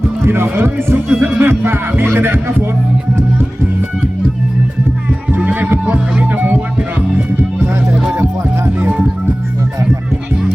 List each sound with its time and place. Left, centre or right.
0.3 s speech: right
5.4 s music: right
7.9 s music: centre
8.8 s music: right